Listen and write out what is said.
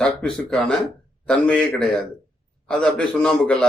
சாக்பீஸுக்கான தன்மையே கிடையாது. அது அப்படியே சுண்ணாம்பு கல்லாக.